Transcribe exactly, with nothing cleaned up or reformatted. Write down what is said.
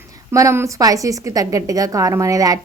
మనం స్పైసెస్కి తగ్గట్టుగా కారం అనేది యాడ్.